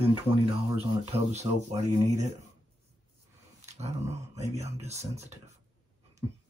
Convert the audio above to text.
$20 on a tub of soap. Why do you need it? I don't know. Maybe I'm just sensitive.